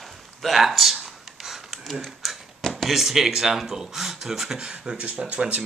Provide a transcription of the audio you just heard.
That is the example. We've just spent 20